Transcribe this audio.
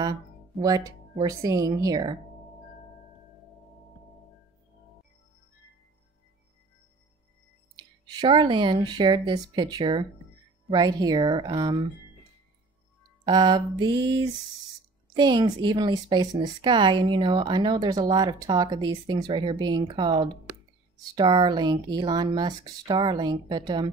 what we're seeing here. Charlynn shared this picture right here of these things evenly spaced in the sky. And you know, I know there's a lot of talk of these things right here being called Starlink, Elon Musk Starlink, but